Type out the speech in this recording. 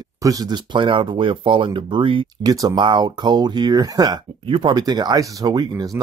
Pushes this plant out of the way of falling debris. Gets a mild cold here. You're probably thinking ice is her weakness.